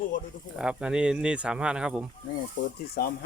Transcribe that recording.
ครับอันนี้นี่35นะครับผม นี่เปิดที่35